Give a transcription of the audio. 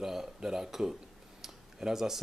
That I cook. And as I said,